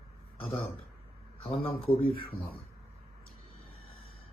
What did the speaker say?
আদাব, আমার নাম কবির সুমন।